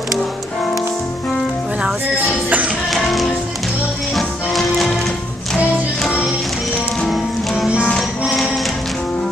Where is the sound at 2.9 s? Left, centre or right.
Centre.